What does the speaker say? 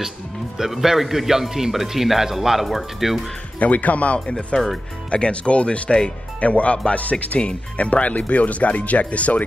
Just a very good young team, but a team that has a lot of work to do. And we come out in the third against Golden State, and we're up by 16. And Bradley Beal just got ejected, so did